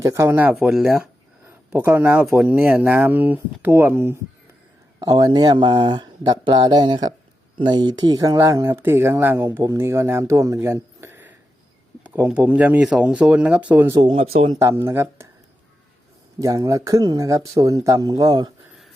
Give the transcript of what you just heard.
จะเข้าหน้าฝนแล้ว พอเข้าหน้าฝนเนี่ยน้ำท่วม เอาอันเนี้ยมาดักปลาได้นะครับ ในที่ข้างล่างนะครับ ที่ข้างล่างของผมนี่ก็น้ำท่วมเหมือนกัน ของผมจะมีสองโซนนะครับ โซนสูงกับโซนต่ำนะครับ อย่างละครึ่งนะครับ โซนต่ำก็